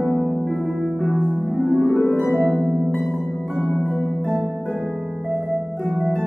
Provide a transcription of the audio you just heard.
(no speech)